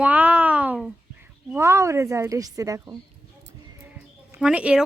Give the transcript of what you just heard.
Wow wow result এসছে দেখো, মানে এরকম।